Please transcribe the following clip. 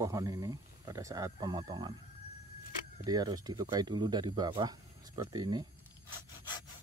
Pohon ini pada saat pemotongan. Jadi harus dilukai dulu dari bawah seperti ini.